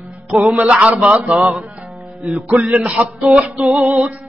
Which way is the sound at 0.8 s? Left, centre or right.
Right.